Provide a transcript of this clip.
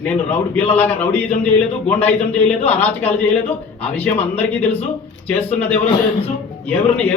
నేను వీళ్ళలాగా రౌడీయిజం చేయలేదు, గూండాయిజం చేయలేదు, అరాచకాలు చేయలేదు. ఆ విషయం అందరికీ తెలుసు. చేస్తున్నది ఎవరో తెలుసు. ఎవరిని.